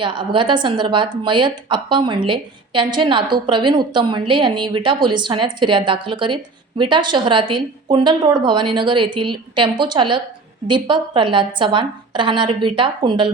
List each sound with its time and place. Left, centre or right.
0.0 s speech: centre